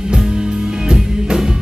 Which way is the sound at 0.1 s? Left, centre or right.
Right.